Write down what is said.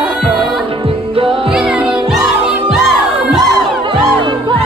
없는 걸.